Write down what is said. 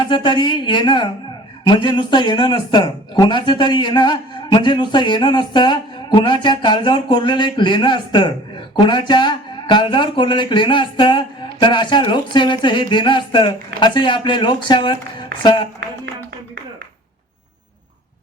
कोणाचं तरी येणं म्हणजे नुसतं येणं नसतं. कोणाचं तरी येणं म्हणजे नुसतं येणं नसतं. कुणाच्या काळजावर कोरलेलं एक लेणं असतं. कुणाच्या काळजावर कोरलेलं एक लेणं असतं. तर अशा लोकसेवेचं हे देणं असतं. असे आपले लोकसेवक आमचे मित्र.